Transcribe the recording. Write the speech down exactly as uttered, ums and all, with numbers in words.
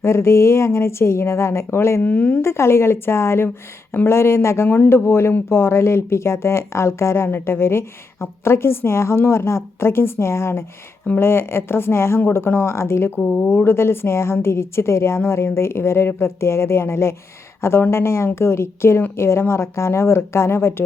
വെറുതെ അങ്ങനെ ചെയ്യണതാണ്. ഓളെന്ത് കളി കളിച്ചാലും നമ്മളൊരു നഖം കൊണ്ട് പോലും പോറലേൽപ്പിക്കാത്ത ആൾക്കാരാണ് കേട്ടോ ഇവർ. അത്രയ്ക്കും സ്നേഹം എന്ന് പറഞ്ഞാൽ അത്രയ്ക്കും സ്നേഹമാണ്. നമ്മൾ എത്ര സ്നേഹം കൊടുക്കണോ അതിൽ കൂടുതൽ സ്നേഹം തിരിച്ച് തരിക എന്ന് പറയുന്നത് ഇവരൊരു പ്രത്യേകതയാണല്ലേ. അതുകൊണ്ട് തന്നെ ഞങ്ങൾക്ക് ഒരിക്കലും ഇവരെ മറക്കാനോ വെറുക്കാനോ പറ്റില്ല.